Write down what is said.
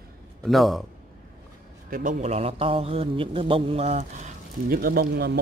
Nở. Cái bông của nó to hơn những cái bông.